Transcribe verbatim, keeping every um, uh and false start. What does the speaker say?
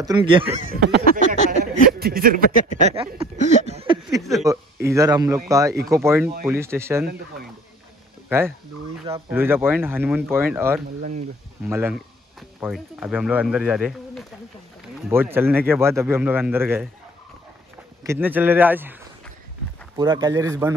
Bathroom किया, तीस रुपए का खाया। तो इधर हम लोग का eco point police station क्या है, Louisa point, honeymoon point और मलंग मलंग पॉइंट। अभी हम लोग अंदर जा रहे हैं। बहुत चलने के बाद अभी हम लोग अंदर गए। कितने चल रहे आज? पूरा कैलोरीज बर्न।